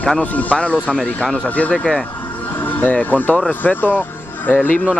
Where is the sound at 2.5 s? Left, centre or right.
Left.